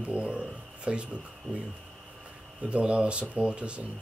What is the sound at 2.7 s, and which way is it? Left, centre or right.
Speech, right.